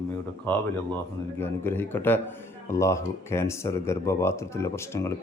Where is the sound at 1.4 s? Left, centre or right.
Centre.